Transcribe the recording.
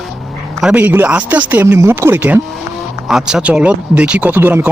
আরে ভাই, এগুলো আস্তে আস্তে এমনি মুভ করে কেন? আচ্ছা চলো দেখি কত দূর আমি।